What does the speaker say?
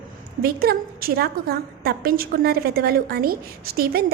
విక్రమ్ చిరాకుగా తప్పించుకున్నారు వెధవలు అని స్టీఫెన్.